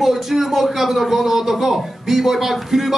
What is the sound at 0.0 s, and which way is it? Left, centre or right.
A man's voice, centre.